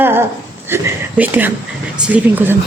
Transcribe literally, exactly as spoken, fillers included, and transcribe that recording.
Wait lang. Silipin ko lang.